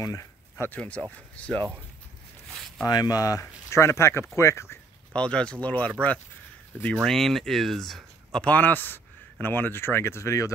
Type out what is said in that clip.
Hut to himself. So I'm trying to pack up quick. Apologize, a little out of breath. The rain is upon us, and I wanted to try and get this video done.